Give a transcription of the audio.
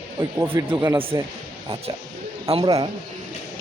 ওই কফির দোকান আছে। আচ্ছা, আমরা।